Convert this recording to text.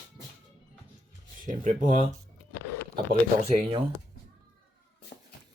Siyempre po ha, papakita ko sa inyo.